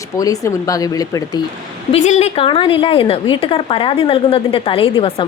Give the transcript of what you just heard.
പോലീസിന് മുൻപാകെ വെളിപ്പെടുത്തി. ബിജിലിനെ കാണാനില്ല എന്ന് വീട്ടുകാർ പരാതി നൽകുന്നതിന്റെ തലേ ദിവസം